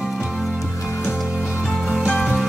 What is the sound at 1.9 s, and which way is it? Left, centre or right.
Music, centre.